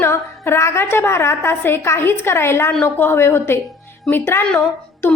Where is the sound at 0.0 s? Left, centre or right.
Left.